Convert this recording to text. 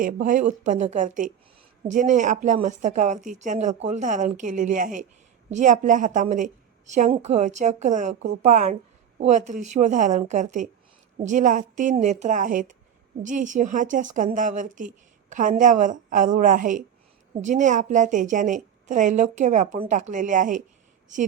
भय उत्पन्न करते, जिने आपल्या मस्तकावरती चंद्रकोल धारण केलेली आहे, जी आपल्या हातामध्ये शंख, चक्र, कृपाण व त्रिशूळ धारण करते, जिला तीन नेत्र आहेत, जी सिंहाच्या स्कंदावरती खांद्यावर आरूढ आहे, जिने आपल्या तेजाने त्रैलोक्य व्यापून टाकलेले आहे.